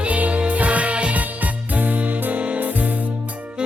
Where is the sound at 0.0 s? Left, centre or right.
Right.